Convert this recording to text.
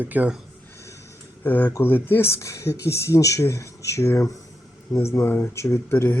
Таке, коли тиск якийсь інший, чи не знаю, чи від перегріву.